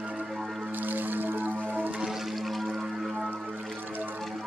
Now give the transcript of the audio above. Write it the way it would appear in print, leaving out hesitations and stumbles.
(no speech)